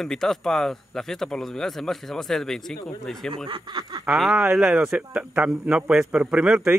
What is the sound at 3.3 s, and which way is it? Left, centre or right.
Speech, right.